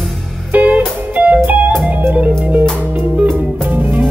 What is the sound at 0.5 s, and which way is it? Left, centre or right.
Music, right.